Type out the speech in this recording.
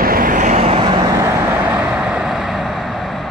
(no speech)